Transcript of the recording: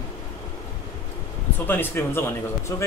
स्वतः निष्क्रिय हुन्छ भनेको छ। सो।